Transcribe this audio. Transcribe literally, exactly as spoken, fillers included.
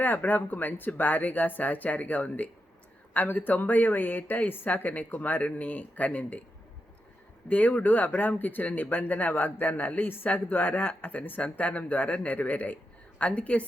అబ్రహాంకు మంచి భార్యగా, సహచారిగా ఉంది. ఆమెకు తొంభైవ ఏట ఇస్సాక్ అనే కుమారుణ్ణి కనింది. దేవుడు అబ్రహాంకి ఇచ్చిన నిబంధన వాగ్దానాలు ఇస్సాకు ద్వారా, అతని సంతానం ద్వారా నెరవేరాయి. అందుకే.